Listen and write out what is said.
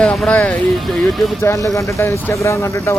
നമ്മുടെ ഈ YouTube channel കണ്ടിട്ടോ ഇൻസ്റ്റാഗ്രാം കണ്ടിട്ടോ.